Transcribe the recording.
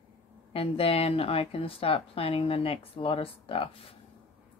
And then I can start planning the next lot of stuff.